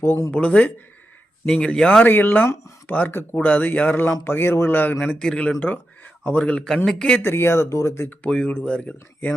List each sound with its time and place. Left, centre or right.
0.3 s speech: left
2.0 s speech: left
4.9 s speech: centre
5.5 s speech: left
7.2 s speech: left
8.2 s speech: centre